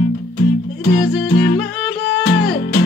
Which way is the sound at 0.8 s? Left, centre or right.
Left.